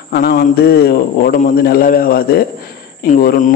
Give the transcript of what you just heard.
ஆனால் வந்து உடம்பு வந்து நல்லாவே ஆகாது. இங்கே ஒரு.